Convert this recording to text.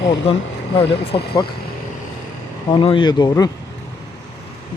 Oradan böyle ufak ufak Hanoi'ye doğru.